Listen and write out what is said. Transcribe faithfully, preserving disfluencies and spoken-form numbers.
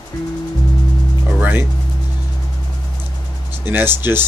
All right, and that's just